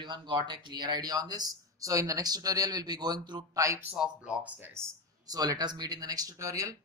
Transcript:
Everyone got a clear idea on this. So in the next tutorial, we'll be going through types of blocks, guys. So let us meet in the next tutorial.